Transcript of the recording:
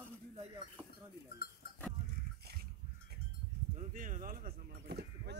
ویڈیو لائی آپ کس طرح دی لائی؟